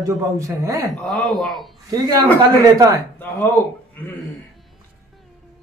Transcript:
जो बहू से हैं। आओ, आओ। ठीक है, हम कल लेता है। आओ।